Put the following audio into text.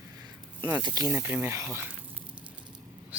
Ну, такий, наприклад. О.